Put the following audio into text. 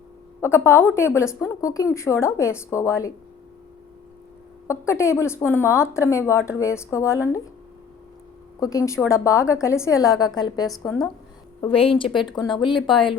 ఒక పావు table spoon cooking soda వేసుకోవాలి. 1 టేబుల్ స్పూన్ మాత్రమే వాటర్ వేసుకోవాలండి. కుకింగ్ సోడా బాగా కలిసేలాగా కలిపేసుకుందాం. వేయించి పెట్టుకున్న ఉల్లిపాయలు.